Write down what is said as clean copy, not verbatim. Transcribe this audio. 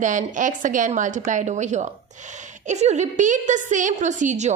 Then x again multiplied over here. If you repeat the same procedure,